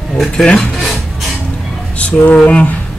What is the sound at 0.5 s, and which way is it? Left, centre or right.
Music, centre.